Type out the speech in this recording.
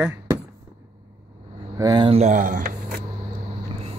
And